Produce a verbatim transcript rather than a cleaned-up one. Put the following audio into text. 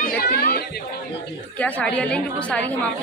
तिलक के लिए। क्या साड़ियाँ लेंगे वो साड़ी हम आपको।